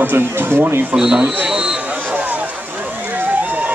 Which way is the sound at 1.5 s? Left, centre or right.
Centre.